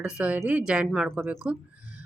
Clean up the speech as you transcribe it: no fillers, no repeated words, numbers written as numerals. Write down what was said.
ಸೇರಿ ಜಾಯಿಂಟ್ ಮಾಡ್ಕೋಬೇಕು.